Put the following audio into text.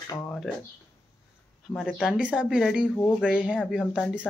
और हमारे तांडी साहब भी रेडी हो गए हैं। अभी हम तांडी साहब।